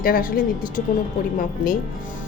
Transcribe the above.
এটার আসলে নির্দিষ্ট কোনো পরিমাপ নেই।